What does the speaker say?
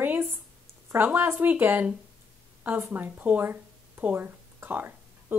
From last weekend of my poor, poor car.